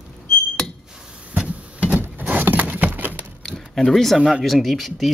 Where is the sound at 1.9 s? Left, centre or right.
Right.